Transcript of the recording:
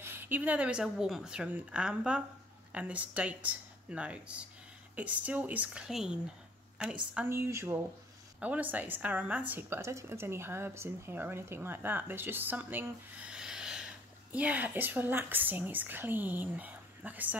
Even though there is a warmth from amber and this date note, it still is clean and it's unusual. I want to say it's aromatic, but I don't think there's any herbs in here or anything like that. There's just something, yeah, it's relaxing, it's clean. Like I say,